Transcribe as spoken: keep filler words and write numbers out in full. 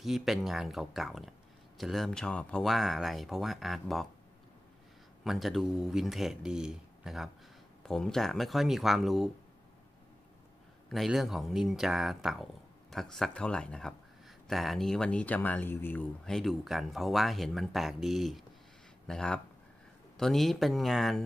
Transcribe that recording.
ที่เป็นงานเก่าๆเนี่ยจะเริ่มชอบ เพราะว่าอะไร เพราะว่า art box มันจะดูวินเทจดีนะครับ ผมจะไม่ค่อยมีความรู้ ในเรื่องของนินจาเต่าทักสักเท่าไหร่นะครับ แต่อันนี้วันนี้จะมารีวิวให้ดูกัน เพราะว่าเห็นมันแปลกดีนะครับ ตัวนี้เป็นงาน